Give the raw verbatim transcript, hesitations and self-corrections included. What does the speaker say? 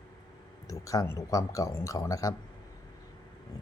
ดูข้างดูความเก่าของเขานะครับ